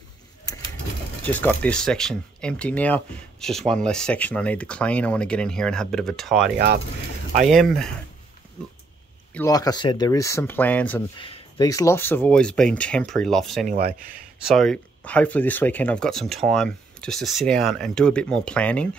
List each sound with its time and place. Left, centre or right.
1.2 s speech: centre
9.3 s speech: centre
11.1 s speech: centre
13.7 s speech: right
14.5 s speech: centre